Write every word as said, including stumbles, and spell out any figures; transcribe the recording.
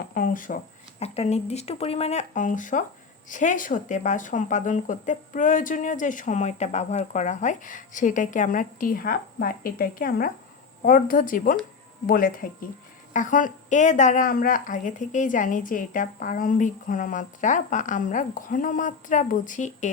অংশ, একটা নির্দিষ্ট পরিমাণে অংশ শেষ হতে বা সম্পাদন করতে প্রয়োজনীয় যে সময়টা ব্যবহার করা হয়, সেটাকে আমরা টি হাফ বা এটাকে আমরা অর্ধজীবন বলে থাকি। এখন এ দ্বারা আমরা আগে থেকেই জানি যে এটা প্রারম্ভিক ঘনমাত্রা বা আমরা ঘনমাত্রা বুঝি এ।